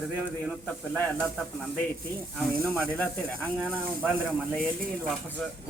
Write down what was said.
ಏನೂ ತಪ್ಪಿಲ್ಲ, ಎಲ್ಲ ತಪ್ಪು ನಂದೇ ಐತಿ, ಅವ ಏನೂ ಮಾಡಿಲ್ಲ ಅಂತೇಳಿ. ಹಂಗ ನಾವು ಬಂದ್ರೆ ಮಲ್ಲೆಯಲ್ಲಿ ಇಲ್ಲಿ ವಾಪಸ್.